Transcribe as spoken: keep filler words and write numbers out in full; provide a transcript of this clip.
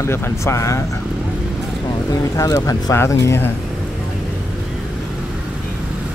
เรือผ่านฟ้า อ๋อตรงนี้มีท่าเรือผ่านฟ้าตรงนี้ฮะ